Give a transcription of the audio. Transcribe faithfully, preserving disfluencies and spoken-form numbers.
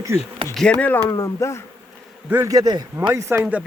Çünkü genel anlamda bölgede Mayıs ayında.